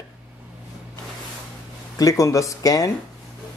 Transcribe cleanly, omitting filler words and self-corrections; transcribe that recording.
Click on the scan.